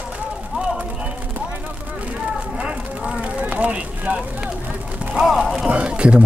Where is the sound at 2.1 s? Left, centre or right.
Right.